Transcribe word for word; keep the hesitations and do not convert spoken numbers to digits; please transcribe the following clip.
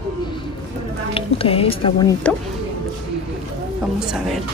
Ok, está bonito. Vamos a ver.